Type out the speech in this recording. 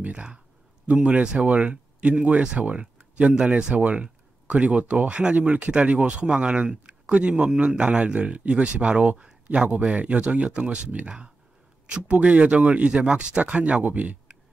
눈물의 세월, 인고의 세월, 연단의 세월, 그리고 또 하나님을 기다리고 소망하는 끊임없는 나날들, 이것이 바로 야곱의 여정이었던 것입니다. 축복의 여정을 이제 막 시작한 야곱이